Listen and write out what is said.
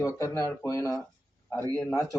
ఒక్కరిని ఆడ పోయినా అడిగి నా.